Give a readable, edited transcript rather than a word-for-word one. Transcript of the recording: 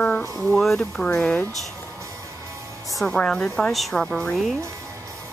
Wood bridge surrounded by shrubbery.